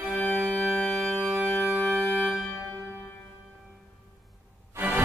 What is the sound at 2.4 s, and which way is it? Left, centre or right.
Music, left.